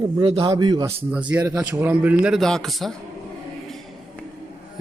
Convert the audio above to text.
Burada daha büyük aslında. Ziyaret açık olan bölümleri daha kısa.